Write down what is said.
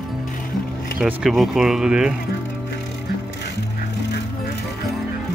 Basketball court over there.